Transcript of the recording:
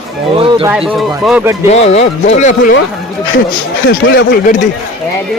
બહુ ભાઈ, બહુ બહુ ગર્દી. બહુ ફૂલે ફૂલ હો, ફૂલે ફૂલ ગળદી.